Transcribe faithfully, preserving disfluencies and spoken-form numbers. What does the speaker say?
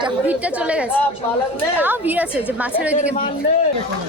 ভিড়টা চলে গেছে, তাও ভিড় আছে যে মাছের ওইদিকে ভিড়।